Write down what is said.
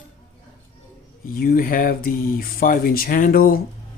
You have the 5-inch handle.